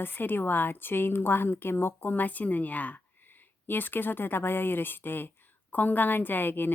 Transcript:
세리와 죄인과 함께 먹고 마시느냐? 예수께서 대답하여 이르시되 건강한 자에게는